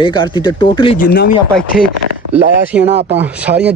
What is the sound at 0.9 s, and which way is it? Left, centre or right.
Speech, left.